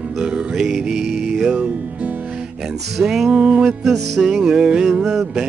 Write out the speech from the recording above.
The radio and sing with the singer in the band.